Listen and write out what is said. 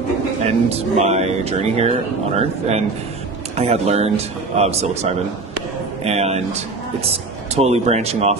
End my journey here on Earth. And I had learned of psilocybin, and it's totally branching off.